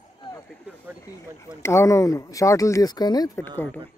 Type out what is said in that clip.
Pictures వాటికి మంచి మంచి. అవునవును, షార్ట్లు తీసుకొని పెట్టుకోవటం.